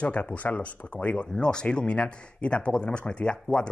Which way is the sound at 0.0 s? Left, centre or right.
Left.